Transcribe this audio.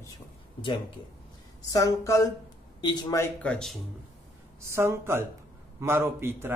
છો. જેમ કે, Sankalp is my cousin. સંકલ્પ મારો પિતરાઈ.